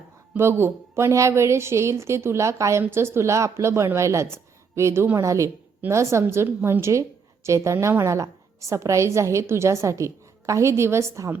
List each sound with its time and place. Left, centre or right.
0.3 s a woman's voice: right